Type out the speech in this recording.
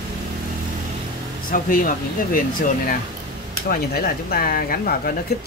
Sau khi mà những cái viền sườn này nè, các bạn nhìn thấy là chúng ta gắn vào coi nó khít.